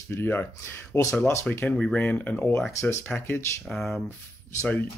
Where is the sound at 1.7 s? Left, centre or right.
Centre.